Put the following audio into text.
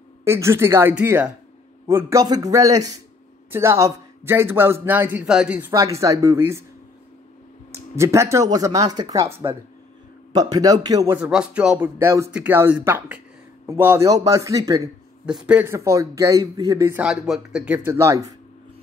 Interesting idea. With gothic relish to that of James Whale's 1913s Frankenstein movies, Geppetto was a master craftsman, but Pinocchio was a rough job with nails sticking out of his back. And while the old man was sleeping, the spirits of the forest gave him his handiwork the gift of life.